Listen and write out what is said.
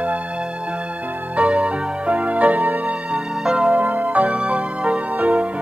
(no speech)